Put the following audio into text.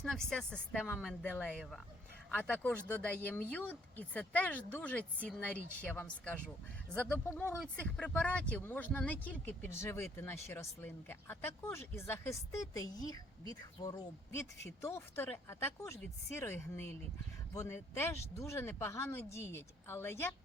Вся система Менделеєва. А також додаємо йод, і це теж дуже цінна річ, я вам скажу. За допомогою цих препаратів можна не тільки підживити наші рослинки, а також і захистити їх від хвороб, від фітофтори, а також від сірої гнилі. Вони теж дуже непогано діють, але як